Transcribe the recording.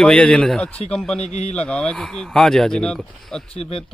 भैया जी ने अच्छी कंपनी की ही लगावे, क्योंकि हाँ जी, हाँ जी, बिल्कुल। अच्छी फिर।